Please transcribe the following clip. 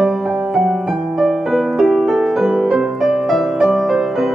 (no speech)